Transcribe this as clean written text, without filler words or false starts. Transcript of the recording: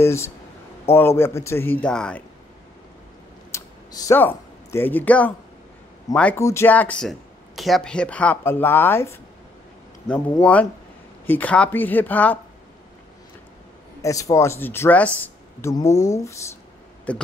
All the way up until he died. So, there you go. Michael Jackson kept hip-hop alive. Number one, he copied hip-hop as far as the dress, the moves, the